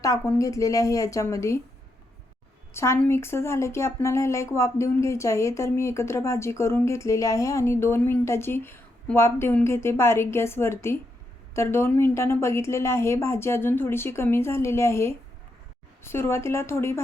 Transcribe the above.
टाकून घेतलेले आहे याच्यामध्ये. छान मिक्स झालं की आपल्याला ह्याला एक वाफ देऊन घ्यायची आहे. तर मी एकत्र भाजी करून घेतलेली आहे आणि 2 मिनिटाची वाफ देऊन घेते बारीक गॅसवरती. तर 2 मिनिटांनं बघितलेलं आहे, भाजी अजून थोडीशी कमी झालेली आहे. सुरुवातीला थोडी.